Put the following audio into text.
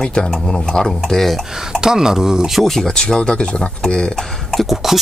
みたいなものがあるので、単なる表皮が違うだけじゃなくて、結構屈